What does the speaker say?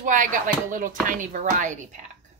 Why I got like a little tiny variety pack.